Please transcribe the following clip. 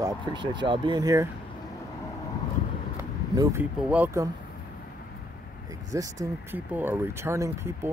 I appreciate y'all being here. New people, welcome. Existing people or returning people,